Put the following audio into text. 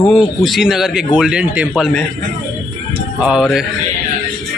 हूँ कुशीनगर के golden temple में और।